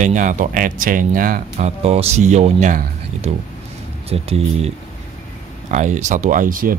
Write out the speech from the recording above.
Nya atau EC-nya atau SIO-nya gitu. Jadi satu IC.